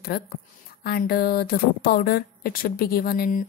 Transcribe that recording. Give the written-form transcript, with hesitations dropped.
And the root powder, it should be given in